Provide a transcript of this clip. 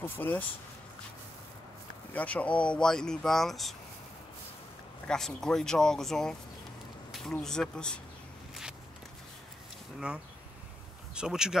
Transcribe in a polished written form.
For this, you got your all white New Balance. I got some gray joggers on, blue zippers, you know. So what you got?